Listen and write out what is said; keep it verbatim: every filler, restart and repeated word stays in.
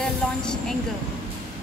Launch angle.